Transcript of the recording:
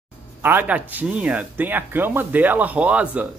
A gatinha tem a cama dela rosa.